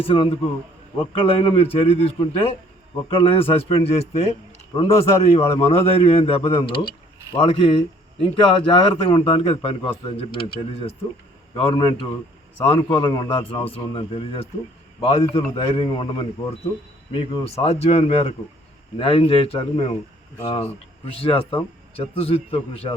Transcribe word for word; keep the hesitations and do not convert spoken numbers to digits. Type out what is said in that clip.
చేసినందుకు ఒక్కళ్ళైనా మీరు చర్య తీసుకుంటే, ఒక్కళ్ళైనా సస్పెండ్ చేస్తే రెండోసారి వాళ్ళ మనోధైర్యం ఏం దెబ్బతిందో, వాళ్ళకి ఇంకా జాగ్రత్తగా ఉండటానికి అది పనికి వస్తుందని చెప్పి మేము తెలియజేస్తూ, గవర్నమెంట్ సానుకూలంగా ఉండాల్సిన అవసరం ఉందని తెలియజేస్తూ, బాధితులు ధైర్యంగా ఉండమని కోరుతూ, మీకు సాధ్యమైన మేరకు న్యాయం చేయటానికి మేము ఆ, కృషి చేస్తాం, చిత్తశుద్ధితో కృషి చేస్తాం.